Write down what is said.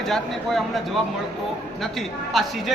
જાતની કોઈ અમને જવાબ મળતો નથી. આ સીજે.